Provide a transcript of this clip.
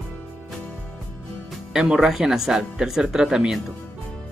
Hemorragia nasal, tercer tratamiento.